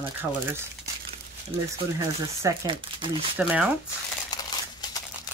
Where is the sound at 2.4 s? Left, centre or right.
Centre.